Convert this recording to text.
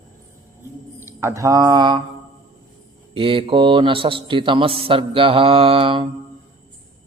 అథ ఏకోనషష్టితమః సర్గః.